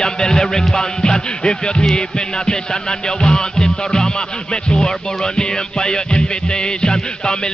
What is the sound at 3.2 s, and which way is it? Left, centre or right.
Speech, left.